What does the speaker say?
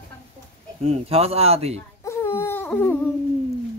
ឆោស្អាតទី។